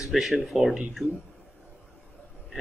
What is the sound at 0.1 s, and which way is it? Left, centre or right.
Speech, centre.